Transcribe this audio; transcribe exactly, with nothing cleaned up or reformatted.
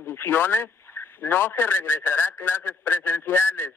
Condiciones, no se regresará a clases presenciales.